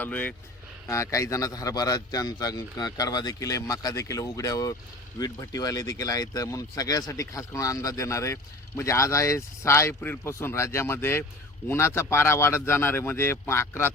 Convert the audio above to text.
चालू आहे. काही जणांचा हरभरा त्यांचा कडवा देखील आहे, मका देखील उघड्यावर, वीटभट्टीवाले देखील आहेत. म्हणून सगळ्यासाठी खास करून अंदाज देणार आहे. म्हणजे आज आहे 6 एप्रिलपासून राज्यामध्ये उन्हाचा पारा वाढत जाणार आहे. म्हणजे 11.